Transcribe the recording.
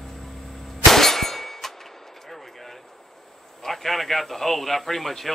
There we got it. I kind of got the hold. I pretty much held.